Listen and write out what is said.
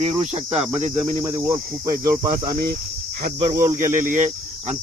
पेरू शकता, म्हणजे जमिनीमध्ये ओल खूप आहे. जवळपास आम्ही हातभर ओल गेलेली आहे आणि.